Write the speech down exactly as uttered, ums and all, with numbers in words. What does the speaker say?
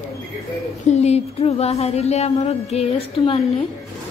ଲିଫ୍ଟରୁ ବାହାରିଲେ ଆମର ଗେଷ୍ଟ ମାନେ।